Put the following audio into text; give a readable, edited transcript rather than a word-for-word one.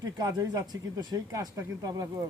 একটি কাজেই যাচ্ছি, কিন্তু সেই কাজটা কিন্তু আমরা।